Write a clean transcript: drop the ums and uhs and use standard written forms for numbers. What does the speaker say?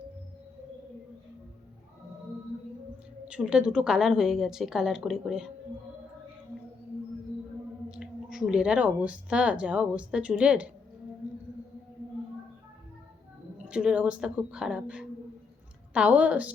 চুলটা দুটো কালার হয়ে গেছে, কালার করে করে। চুলের আর অবস্থা, যা অবস্থা চুলের, চুলের অবস্থা খুব খারাপ। তাও।